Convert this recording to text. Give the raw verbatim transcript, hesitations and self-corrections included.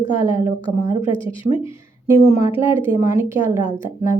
కాలాలు ఒక్కమారు ప్రత్యక్షమై నీవు మాట్లాడితే మాణిక్యాలు రాలుతాయి.